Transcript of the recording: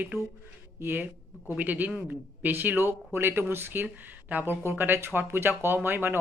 একটু কোভিডের দিন বেশি লোক হলে তো মুশকিল। তারপর কলকাতায় ছট পূজা কম হয়, মানে।